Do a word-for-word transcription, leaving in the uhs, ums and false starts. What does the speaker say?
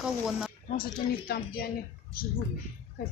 Колонна. Может, у них там, где они живут,